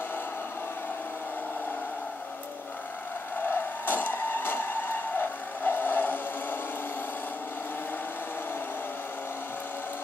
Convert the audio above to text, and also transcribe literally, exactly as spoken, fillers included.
(no speech)